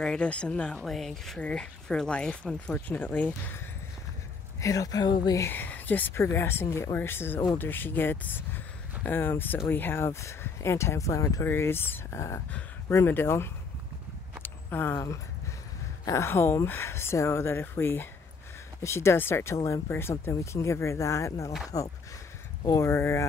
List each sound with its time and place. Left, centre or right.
0.0 s speech: centre
0.8 s speech: centre
2.9 s speech: left
4.6 s speech: left
5.5 s speech: left
6.1 s speech: left
11.4 s speech: left
14.4 s a sound: left
16.1 s speech: left
22.8 s speech: left